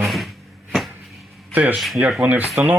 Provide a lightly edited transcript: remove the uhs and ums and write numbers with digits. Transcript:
Теж, як вони встановлені.